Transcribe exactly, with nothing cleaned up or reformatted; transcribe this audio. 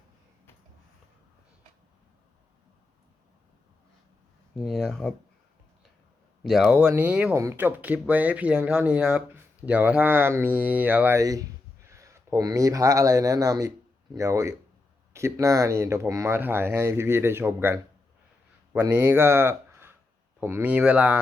นี่นะครับ เดี๋ยววันนี้ผมจบคลิปไว้เพียงเท่านี้นะครับ เดี๋ยวถ้ามีอะไร ผมมีพระอะไรแนะนำอีก เดี๋ยว คลิปหน้านี่เดี๋ยวผมมาถ่ายให้พี่ๆได้ชมกัน วันนี้ก็ ผมมีเวลา